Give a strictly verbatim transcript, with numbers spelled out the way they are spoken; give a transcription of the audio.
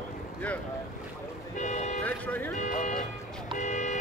Yeah. Next right here.